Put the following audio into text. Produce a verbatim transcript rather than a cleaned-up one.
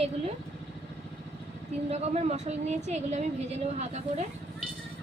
এগুলো তিন রকমের মশলা নিয়েছি, এগুলো আমি ভেজে নেবো হালকা করে।